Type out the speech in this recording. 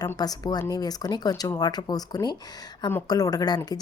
పసుపు అన్నీ వేసుకొని కొంచెం వాటర్ పోసుకుని ఆ ముక్కలు ఉడకడానికి.